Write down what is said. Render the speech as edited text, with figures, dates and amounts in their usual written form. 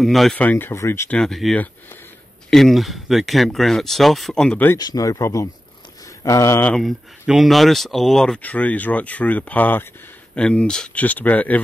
No phone coverage down here in the campground itself. On the beach, no problem. You'll notice a lot of trees right through the park, and just about